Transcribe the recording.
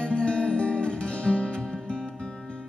(no speech)